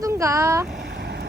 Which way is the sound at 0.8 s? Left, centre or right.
Right.